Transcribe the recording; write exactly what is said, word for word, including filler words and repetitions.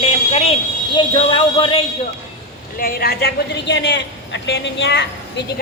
એમ કરીને એ જોવા ઊભો રહી ગયો. એટલે એ રાજા ગુજરી ગયા ને, એટલે એને ત્યાં બીજી.